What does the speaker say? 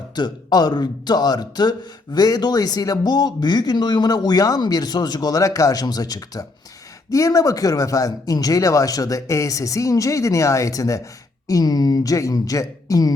Artı, artı, artı ve dolayısıyla bu büyük ünlü uyumuna uyan bir sözcük olarak karşımıza çıktı. Diğerine bakıyorum efendim. İnce ile başladı. E sesi inceydi nihayetinde. İnce ince ince.